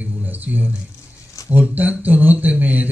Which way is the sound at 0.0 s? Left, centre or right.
Right.